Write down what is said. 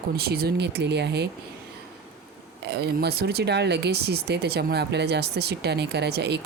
शिजून घेतलेली आहे. मसूरची डाळ लगेच शिजते, त्याच्यामुळे आपल्याला जास्त शिट्ट्या नाही करायच्या. एक.